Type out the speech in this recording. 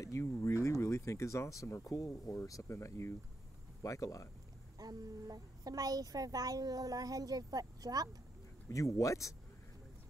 You really, really think is awesome or cool or something that you like a lot? Somebody surviving on a 100-foot drop. You what?